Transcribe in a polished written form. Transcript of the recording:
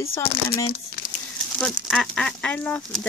These ornaments, but I love.